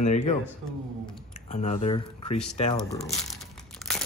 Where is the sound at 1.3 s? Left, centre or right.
Centre.